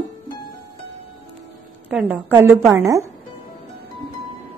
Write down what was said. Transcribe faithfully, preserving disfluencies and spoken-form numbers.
കണ്ടോ, കല്ലുപ്പാണ്.